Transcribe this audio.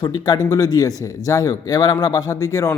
সঠিক কাটিংগুলো দিয়েছে। যাই হোক, এবার আমরা বাসার দিকে রওনা।